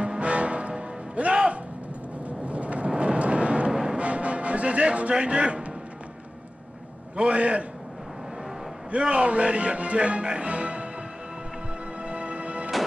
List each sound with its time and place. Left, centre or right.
0.0 s music: right
2.2 s timpani: right
2.9 s music: right
3.7 s music: centre
4.0 s music: right
7.2 s a man's voice: right
8.9 s speech: right
12.0 s music: right